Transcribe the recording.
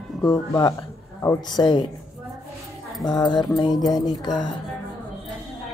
Go outside. बाहर नहीं जाने का।